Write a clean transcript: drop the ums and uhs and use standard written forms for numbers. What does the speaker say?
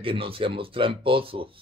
Que no seamos tramposos.